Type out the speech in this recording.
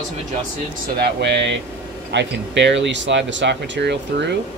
Have adjusted so that way I can barely slide the stock material through.